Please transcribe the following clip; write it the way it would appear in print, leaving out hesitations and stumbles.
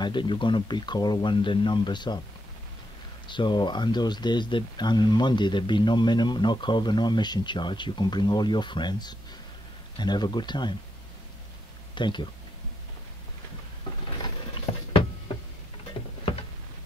And you're going to be called when the number's up. So on those days, that on Monday, there'll be no minimum, no cover, no admission charge. You can bring all your friends and have a good time. Thank you.